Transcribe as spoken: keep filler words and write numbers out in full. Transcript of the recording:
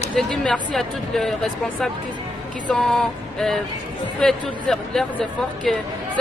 Je dis merci à tous les responsables qui, qui ont euh, fait tous leurs efforts que.